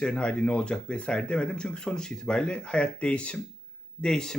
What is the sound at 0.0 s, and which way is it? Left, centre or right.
Speech, centre.